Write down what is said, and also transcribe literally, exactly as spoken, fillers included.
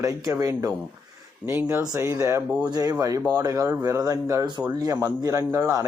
கிடைக்க வேண்டும். நீங்கள் செய்த பூஜை வழிபாடுகள், விரதங்கள், சொல்லிய மந்திரங்கள்.